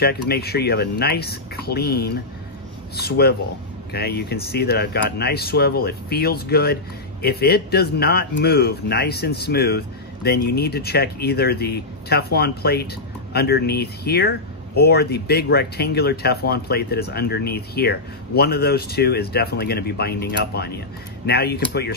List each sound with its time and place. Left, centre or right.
0.0 s speech: left